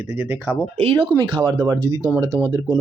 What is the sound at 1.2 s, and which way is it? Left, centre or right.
Speech, right.